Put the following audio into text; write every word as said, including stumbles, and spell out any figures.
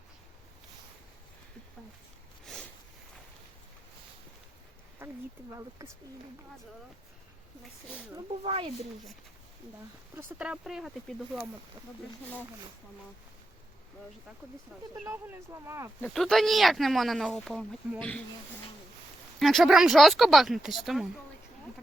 Піпець. Так діти велики свої люблять. Не сильно. Ну, буває, друже. Да. Просто треба пригати під углом. От Добре, що ногу не сломав. Бо я вже так обісрався. Ти би ногу не зламав. Да тут ніяк не можна ногу поламати. Можна. Якщо прям жорстко бахнутись, то можна.